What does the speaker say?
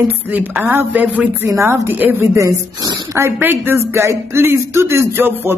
Slip. I have everything. I have the evidence. I beg this guy, please do this job for